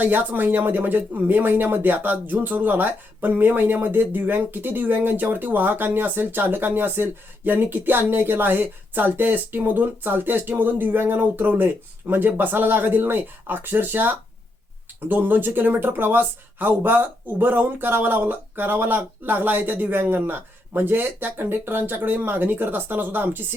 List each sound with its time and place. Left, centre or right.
0.0 s speech: right